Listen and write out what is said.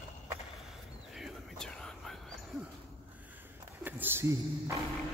Here, let me turn on my light. You can see.